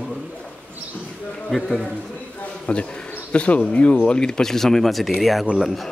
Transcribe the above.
व्यक्त गरिन्छ। हजुर, जस्तो यो अलिकति पछिल्लो समयमा चाहिँ धेरै आगो।